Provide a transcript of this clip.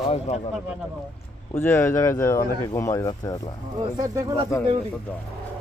ওই যে ওই জায়গায় যে অনেকে ঘুমায় রাত্রেবেলা। দেখো না, তিনটে রুটি।